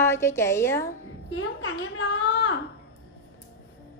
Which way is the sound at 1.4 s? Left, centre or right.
Left.